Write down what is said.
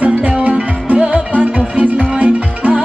Salteaua, că pantofii noi.